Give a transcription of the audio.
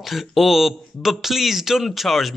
Oh, but please don't charge.